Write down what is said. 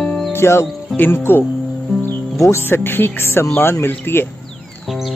क्या इनको वो सटीक सम्मान मिलती है?